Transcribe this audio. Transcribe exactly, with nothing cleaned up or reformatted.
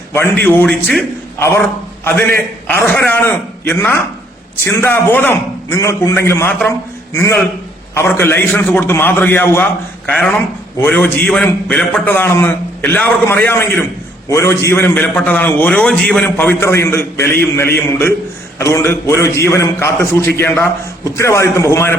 വണ്ടി ഓടിച്ച് അവർ അതിന് അർഹരാണ് എന്ന ചിന്താബോധം നിങ്ങൾക്കുണ്ടെങ്കിൽ മാത്രം നിങ്ങൾ അവർക്ക് ലൈസൻസ് കൊടുത്ത് മാതൃകയാവുക. കാരണം ഓരോ ജീവനും വിലപ്പെട്ടതാണെന്ന് എല്ലാവർക്കും അറിയാമെങ്കിലും ഓരോ ജീവനും വിലപ്പെട്ടതാണ്. ഓരോ ജീവനും പവിത്രതയുണ്ട്, വിലയും നിലയുമുണ്ട്. അതുകൊണ്ട് ഓരോ ജീവനും കാത്തു സൂക്ഷിക്കേണ്ട ഉത്തരവാദിത്വം ബഹുമാന.